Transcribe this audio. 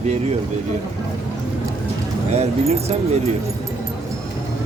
Veriyor, veriyor. Eğer bilirsen veriyor.